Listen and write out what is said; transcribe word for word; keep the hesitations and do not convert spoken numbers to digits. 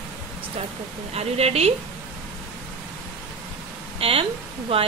Start करते हैं। Are you ready? M Y.